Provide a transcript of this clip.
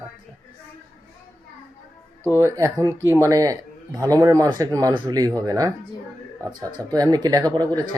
তো এখন কি মানে ভালো মনের মানুষ একজন মানুষ হলেই হবে না? জি। আচ্ছা আচ্ছা, তো এমনি কি লেখাপড়া করেছেন?